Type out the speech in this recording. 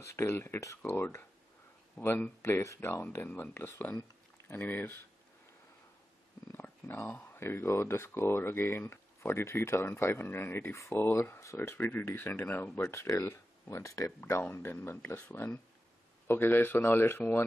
Still it scored one place down than OnePlus One. Anyways, not now. Here we go, the score again, 43,584. So it's pretty decent enough, but still one step down than OnePlus One. Okay guys, so now let's move on.